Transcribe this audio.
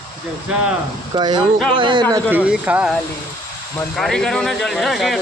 જલસા. કહેવું કોઈ નથી ખાલી મન કારીગરોને જલસા છે.